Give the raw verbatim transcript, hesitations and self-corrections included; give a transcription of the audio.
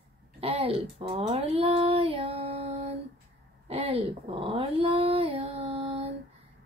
L for lion, L for lion.